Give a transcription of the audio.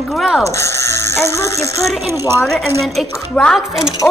Grow. And look, you put it in water and then it cracks and